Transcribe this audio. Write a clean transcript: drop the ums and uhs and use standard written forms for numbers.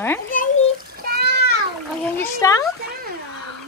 Hoor. Ik ga hier staan. Oh, jij hier staan?